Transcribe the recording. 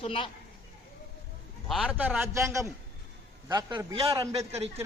భారత రాజ్యాంగం doctor BR Ambedkar ఇచ్చిన.